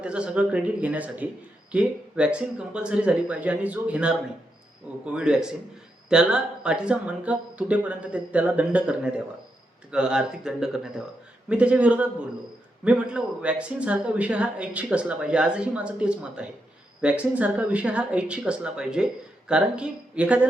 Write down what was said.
त्याचं सगळं क्रेडिट घेण्यासाठी की वॅक्सिन कंपल्सरी झाली पाहिजे आणि जो घेणार नाही कोविड वॅक्सिन त्याला पाठीचा मणका तुटेपर्यंत त्याला दंड करण्यात यावा, आर्थिक दंड करण्यात यावा. मी त्याच्या विरोधात बोललो. मी म्हटलं वॅक्सिनसारखा विषय हा ऐच्छिक असला पाहिजे. आजही माझं तेच मत आहे, वॅक्सिनसारखा विषय हा ऐच्छिक असला पाहिजे, कारण की एखाद्याला.